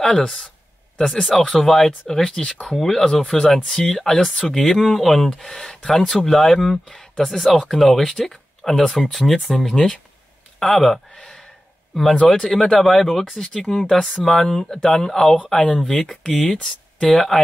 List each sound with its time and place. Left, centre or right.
0.0 s speech: centre
1.5 s speech: centre